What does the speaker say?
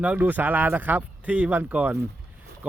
น้องดูศาลานะครับ ที่วันก่อน